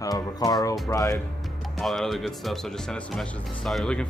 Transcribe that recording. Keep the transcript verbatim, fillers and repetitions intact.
Uh, Recaro, Bride, all that other good stuff. So just send us a message the style you're looking